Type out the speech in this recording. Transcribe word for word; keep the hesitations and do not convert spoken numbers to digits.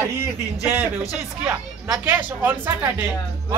Baridi njeve, ushaisikia? Na kesho on Saturday.